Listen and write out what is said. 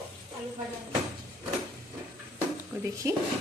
আলু ভাজা। দেখি।